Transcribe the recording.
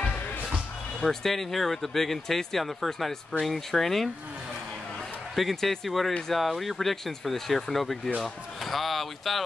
We're standing here with the Big and Tasty on the first night of spring training. Big and Tasty, what are your predictions for this year for No Big Deal? We thought